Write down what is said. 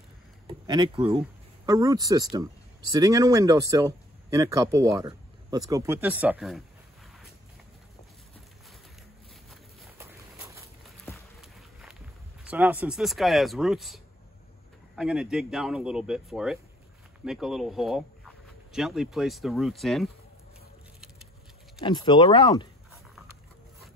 And it grew a root system sitting in a windowsill in a cup of water. Let's go put this sucker in. So now, since this guy has roots, I'm going to dig down a little bit for it, make a little hole, gently place the roots in, and fill around.